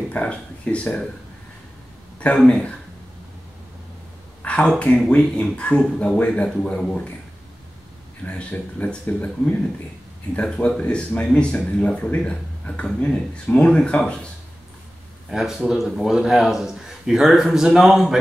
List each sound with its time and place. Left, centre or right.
0.1 s speech: centre
2.1 s speech: centre
4.4 s speech: centre
8.3 s speech: centre
15.2 s speech: centre